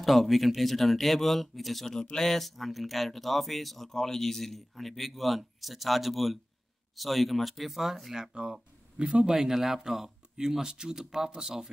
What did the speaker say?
Laptop, we can place it on a table with a suitable place and can carry it to the office or college easily. And a big one, it's a chargeable. So you can must prefer a laptop. Before buying a laptop, you must choose the purpose of